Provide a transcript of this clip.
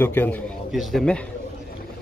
Экен кездеме.